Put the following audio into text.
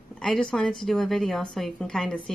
I just wanted to do a video so you can kind of see